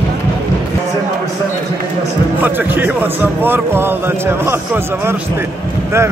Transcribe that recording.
Očekivao sam borbu, ali da će ovako završiti, ne.